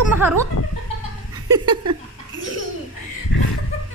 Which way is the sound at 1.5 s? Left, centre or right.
Centre.